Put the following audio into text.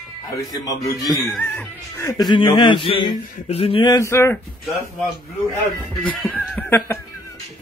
Have you seen my blue jeans? It's in your hand, sir. It's in your hand, sir. That's my blue hat.